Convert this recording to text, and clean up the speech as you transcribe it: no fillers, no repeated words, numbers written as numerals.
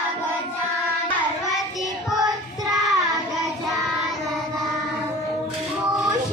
Parvati Putra Gajanana.